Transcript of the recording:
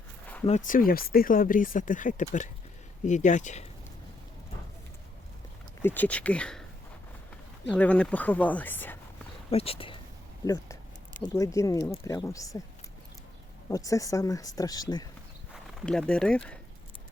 Ну, цю я встигла обрізати, хай тепер їдять птичечки. Але вони поховалися. Бачите, льот обледеніло прямо все. Оце саме страшне для дерев.